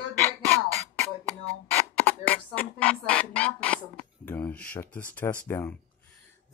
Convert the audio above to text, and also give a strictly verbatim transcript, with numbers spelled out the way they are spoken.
Good right now, but you know, there are some things that can happen sometimes. I'm gonna shut this test down.